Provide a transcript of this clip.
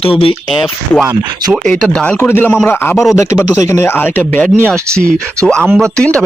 হবে F1। So এটা dial করে দিলাম আমরা। আবারও দেখতে পাচ্ছ এখানে আরেকটা ব্যাট নিয়ে আসছি। সো আমরা তিনটা।